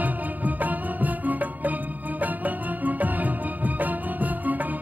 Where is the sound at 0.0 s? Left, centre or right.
Right.